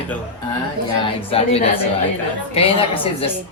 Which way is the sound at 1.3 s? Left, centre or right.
Centre.